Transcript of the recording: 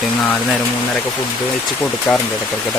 4 നേരം 3 നേരമൊക്കെ ഫുഡ് വെച്ച് കൊടുക്കാറുണ്ട് ഇടയ്ക്കിടയ്ക്ക്.